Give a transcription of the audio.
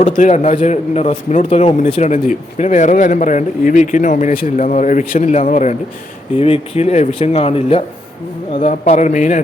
കൊടുത്ത് രണ്ടാഴ്ച റസ്മിന് കൊടുത്ത നോമിനേഷൻ ഇടുകയും ചെയ്യും. പിന്നെ വേറെ കാര്യം പറയാണ്ട്, ഈ വീക്കിൽ നോമിനേഷൻ ഇല്ലയെന്ന് പറയുക, എവിക്ഷൻ ഇല്ലയെന്ന് പറയുന്നുണ്ട്. ഈ വീക്കിൽ എവിക്ഷൻ കാണില്ല, അതാ പറയുന്നത് മെയിനായിട്ട്.